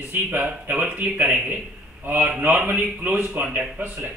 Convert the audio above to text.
इसी पर double click करेंगे और normally close contact पर सिलेक्ट।